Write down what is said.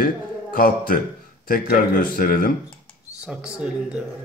Kalktı. Tekrar gösterelim. Saksı elinde.